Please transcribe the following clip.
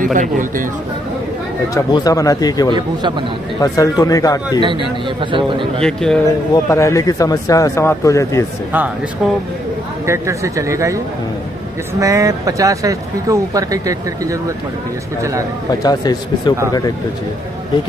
Company की। बोलते हैं इसको। अच्छा, भूसा बनाती है केवल? ये भूसा बनाती है, फसल तो नहीं काटती है? नहीं, ये फसल तो नहीं। ये वो पराली की समस्या समाप्त हो जाती है इससे? हाँ, इसको ट्रैक्टर से चलेगा ये। इसमें 50 HP के ऊपर कई ट्रैक्टर की जरूरत पड़ती है इसको चलाने। 50 HP से ऊपर का ट्रैक्टर चाहिए। ये।